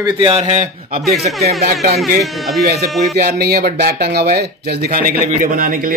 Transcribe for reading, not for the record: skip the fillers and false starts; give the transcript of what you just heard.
भी तैयार हैं, आप देख सकते हैं बैग टांग के। अभी वैसे पूरी तैयार नहीं है, बट बैग टांगा हुआ है जस्ट दिखाने के लिए, वीडियो बनाने के लिए।